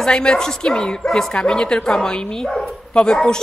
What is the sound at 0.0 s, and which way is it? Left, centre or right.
Speech, centre.